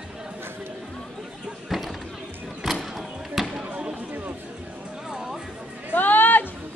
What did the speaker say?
Pojď!